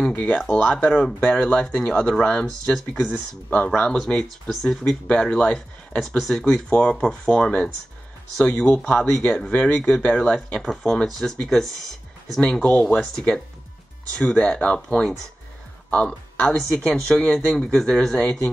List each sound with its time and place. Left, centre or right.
0.1 s speech: left
5.9 s speech: centre
6.4 s speech: centre
10.6 s speech: centre
12.9 s speech: centre